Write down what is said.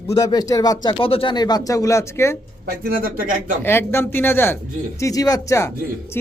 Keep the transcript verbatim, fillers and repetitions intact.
বুদাপেস্টের বাচ্চা কত চান এই বাচ্চাগুলো আজকে? ভাই তিন হাজার টাকা একদম। একদম তিন হাজার। জি। চিচি বাচ্চা। জি।